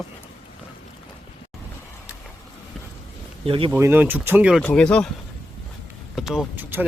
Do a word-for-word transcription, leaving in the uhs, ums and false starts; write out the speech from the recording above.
여기 보이는 죽천교를 통해서 저쪽 죽천.